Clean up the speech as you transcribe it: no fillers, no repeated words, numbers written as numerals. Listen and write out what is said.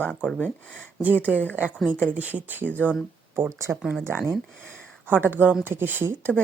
করবেন। যেহেতু এখন ইতালিতে শীত সিজন পড়ছে, আপনারা জানেন, হঠাৎ গরম থেকে শীত। তবে।